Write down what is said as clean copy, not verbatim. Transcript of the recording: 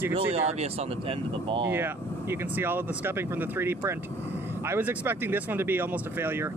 It's really obvious on the end of the ball. Yeah, you can see all of the stepping from the 3D print. I was expecting this one to be almost a failure.